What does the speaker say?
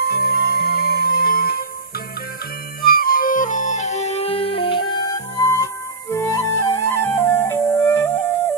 (no speech)